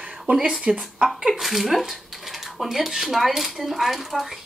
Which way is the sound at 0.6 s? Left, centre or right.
Centre.